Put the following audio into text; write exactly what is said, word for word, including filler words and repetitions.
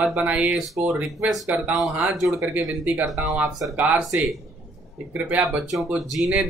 मत बनाइए इसको। रिक्वेस्ट करता हूं, हाथ जोड़ करके विनती करता हूं आप सरकार से कि कृपया बच्चों को जीने।